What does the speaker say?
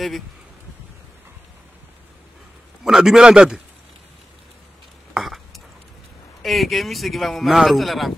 Mona dumela ntate. Ee, ke emise ke bangwe. Naro.